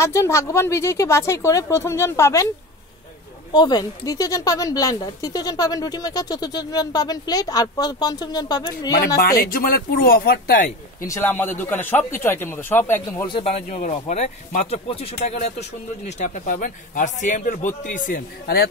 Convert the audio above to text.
পাঁচজন ভাগ্যবান বিজয়ীকে বাছাই করে প্রথমজন পাবেন ওভেন, দ্বিতীয়জন পাবেন ব্লেন্ডার, তৃতীয়জন পাবেন রুটি মেকার, চতুর্থজন পাবেন প্লেট, আর পঞ্চম জন পাবেন মানে বাণিজ্য মেলার পুরো অফারটাই ইনশাআল্লাহ আমাদের দোকানে সবকিছু আইটেম হবে, সব একদম হোলসেল বাণিজ্য মেলার অফারে মাত্র 2500 টাকা এত সুন্দর জিনিসটা আপনি পাবেন। আর সিএম 32 সিএম, আর এত।